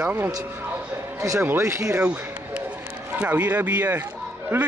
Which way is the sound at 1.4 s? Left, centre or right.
Right.